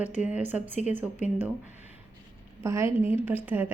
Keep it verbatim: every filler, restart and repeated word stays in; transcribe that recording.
ಬರ್ತಿದೆ ಸಬ್ಸಿಗೆ ಸೊಪ್ಪಿಂದು ಬಾಯಲ್ಲಿ ನೀರು ಬರ್ತಾ ಇದೆ.